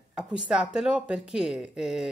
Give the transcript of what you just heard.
Acquistatelo perché